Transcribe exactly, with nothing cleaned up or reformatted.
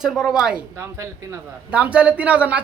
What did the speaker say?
বড় ভাই? দাম চাইলে তিন হাজার। দাম চাইলে তিন হাজার না।